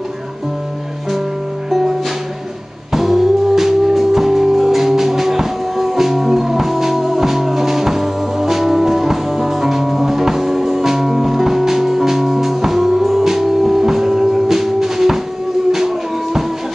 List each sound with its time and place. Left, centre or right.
1.7 s music: centre